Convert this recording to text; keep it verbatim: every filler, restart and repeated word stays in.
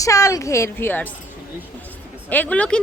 বিশাল ঘের ভিউয়ার্স, এগুলো কিন্তু।